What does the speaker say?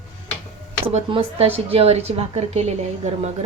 सोबत मस्त अशी ज्वारीची भाकर केलेली आहे गरमागरम.